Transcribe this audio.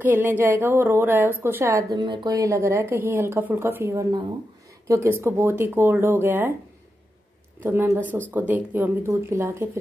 खेलने जाएगा, वो रो रहा है, उसको शायद मेरे को ये लग रहा है कहीं हल्का फुल्का फीवर ना हो, क्योंकि उसको बहुत ही कोल्ड हो गया है। तो मैं बस उसको देखती हूँ अभी दूध पिला के फिर।